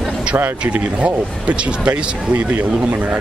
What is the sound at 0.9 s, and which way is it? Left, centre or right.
Speech, right.